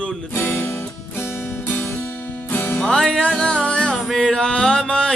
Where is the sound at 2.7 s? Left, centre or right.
Centre.